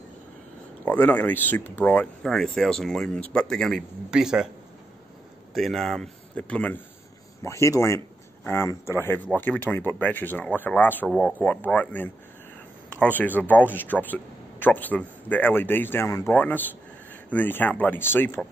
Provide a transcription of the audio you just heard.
Like, they're not going to be super bright, they're only 1,000 lumens, but they're going to be better than the blooming my headlamp that I have. Like, every time you put batteries in it, like, it lasts for a while quite bright, and then obviously as the voltage drops, it drops the LEDs down in brightness, and then you can't bloody see properly.